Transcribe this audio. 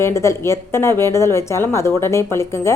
வேண்டுதல் எத்தனை வேண்டுதல் வச்சாலும் அது உடனே பலிக்குங்க.